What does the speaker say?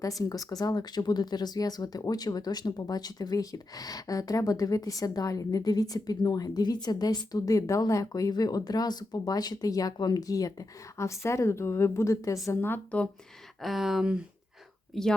Тесенько сказала, якщо будете розв'язувати очі, ви точно побачите вихід. Треба дивитися далі, не дивіться під ноги, дивіться десь туди, далеко, і ви одразу побачите, як вам діяти. А в середу ви будете занадто.